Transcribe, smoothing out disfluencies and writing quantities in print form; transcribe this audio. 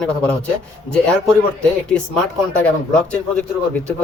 কথা বলা হচ্ছে যে এর পরিবর্তে একটি স্মার্ট কন্ট্রাক্ট এবং ব্লকচেইন প্রযুক্তির উপর ভিত্তি।